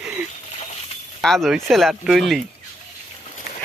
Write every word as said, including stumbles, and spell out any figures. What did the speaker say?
কাজ হইছে লাটুইলি।